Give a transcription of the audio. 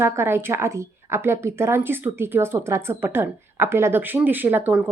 करायच्या आधी आपल्या पितरांची स्तुती किंवा स्तोत्राचं पठण आपल्याला दक्षिण दिशेला तोंड.